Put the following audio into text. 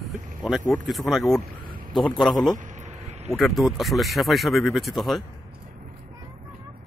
অনেক উট, কিছুক্ষণ আগে উট দহন করা হলো। উটের দুধ আসলে শেফা হিসাবে বিবেচিত হয়।